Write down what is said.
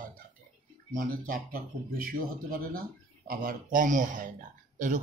থাকে, মানে চাপটা খুব বেশিও হতে পারে না, আবার কমও হয় না, এরকম।